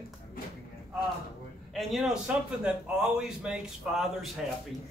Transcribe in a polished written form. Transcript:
And you know, something that always makes fathers happy.